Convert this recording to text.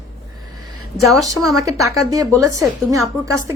যাওয়ার সময় আমাকে টাকা দিয়ে বলেছে, তুমি আপুর কাছ থেকে।